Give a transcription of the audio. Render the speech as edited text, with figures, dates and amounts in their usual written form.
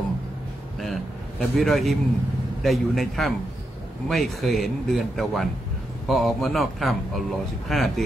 นะนบีอิบรอฮิมได้อยู่ในถ้ำ ไม่เคยเห็นเดือนตะวัน พอออกมานอกถ้ำอัลลอฮ์15 เดือน